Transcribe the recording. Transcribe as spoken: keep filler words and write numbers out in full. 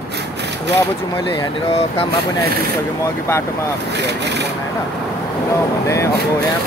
र अब चाहिँ मैले यहाँनिर काममा पनि आइपुगिसकेँ। म अघि बाटोमा भिडियोहरू पनि बनाएन, किनभने अब यहाँ।